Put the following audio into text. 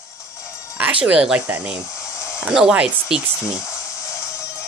I actually really like that name. I don't know why it speaks to me.